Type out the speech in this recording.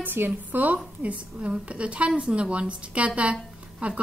20 and 4 is when we put the tens and the ones together. I've got